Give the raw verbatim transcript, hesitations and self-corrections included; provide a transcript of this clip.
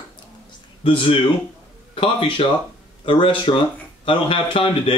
The zoo, coffee shop, a restaurant, I don't have time today.